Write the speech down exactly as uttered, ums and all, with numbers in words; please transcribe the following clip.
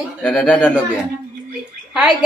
Dada dada lobia. Hi.